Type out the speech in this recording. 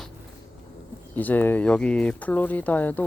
이제 여기 플로리다에도.